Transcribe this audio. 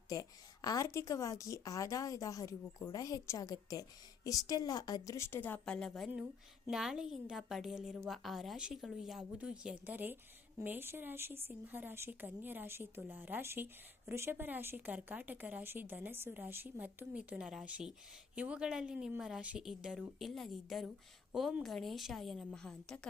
ಆರ್ಥಿಕವಾಗಿ ಆದಾಯದ ಹರಿವು ಕೂಡ ಹೆಚ್ಚಾಗುತ್ತೆ. ಇಷ್ಟೆಲ್ಲ ಅದೃಷ್ಟದ ಫಲವನ್ನು ನಾಳೆಯಿಂದ ಪಡೆಯಲಿರುವ ಆ ರಾಶಿಗಳು ಯಾವುದು ಎಂದರೆ ಮೇಷರಾಶಿ, ಸಿಂಹರಾಶಿ, ಕನ್ಯಾ ರಾಶಿ, ತುಲಾರಾಶಿ, ವೃಷಭ ರಾಶಿ, ಕರ್ಕಾಟಕ ರಾಶಿ, ಧನಸ್ಸು ರಾಶಿ ಮತ್ತು ಮಿಥುನ ರಾಶಿ. ಇವುಗಳಲ್ಲಿ ನಿಮ್ಮ ರಾಶಿ ಇದ್ದರೂ ಇಲ್ಲದಿದ್ದರೂ ಓಂ ಗಣೇಶಾಯ ನಮಃ ಅಂತ.